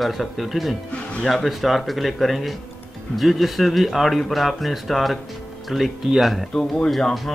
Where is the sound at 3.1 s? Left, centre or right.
Centre.